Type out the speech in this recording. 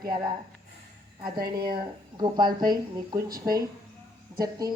પ્યારા આદરણીય ગોપાલભાઈ, નિકુંજભાઈ, જતીન.